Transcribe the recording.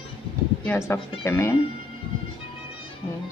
فيها صف كمان.